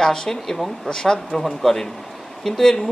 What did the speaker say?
আসেন এবং প্রসাদ গ্রহণ করেন। কিন্তু এর